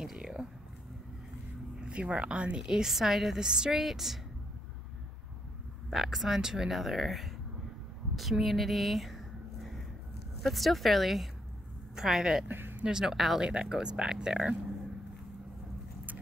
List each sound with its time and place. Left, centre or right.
0.0 s a sound: centre
1.8 s a woman's voice: centre
5.9 s speech: centre
8.2 s a sound: centre
10.4 s a woman's voice: centre
12.4 s speech: right
12.8 s a woman's voice: centre
13.4 s a woman's voice: centre